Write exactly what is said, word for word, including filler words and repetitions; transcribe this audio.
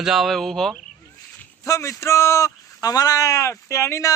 મજા આવે એવું હો. તો મિત્રો, અમારા ટેણીના.